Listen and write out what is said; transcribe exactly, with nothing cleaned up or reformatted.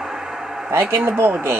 Back in the ball game.